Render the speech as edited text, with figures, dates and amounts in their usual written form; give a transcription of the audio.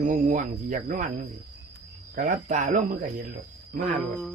ง่วงๆ สิอยากนอนจั่งซี้ ก็หลับตาลงมันก็เห็นโลด มาโลด